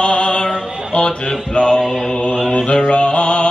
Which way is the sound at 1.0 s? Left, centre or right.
Left.